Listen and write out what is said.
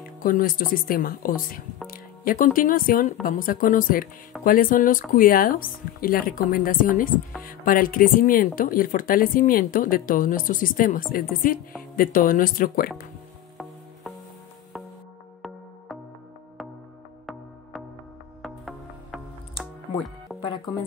Con nuestro sistema óseo. Y a continuación vamos a conocer cuáles son los cuidados y las recomendaciones para el crecimiento y el fortalecimiento de todos nuestros sistemas, es decir, de todo nuestro cuerpo. Bueno, para comenzar.